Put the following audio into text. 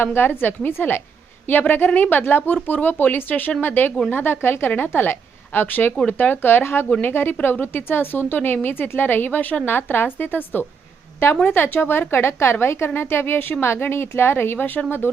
कामगार जखमी झालाय. या प्रकरणी बदलापूर पूर्व पोलीस स्टेशनमध्ये गुन्हा दाखल करण्यात आलाय. अक्षय कुडतळकर हा गुन्हेगारी प्रवृत्तीचा असून तो नेहमीच इथल्या रहिवाशांना त्रास देत असतो. त्यामुळे त्याच्यावर कडक कारवाई करण्यात यावी अशी मागणी इथल्या रहिवाशांमधून.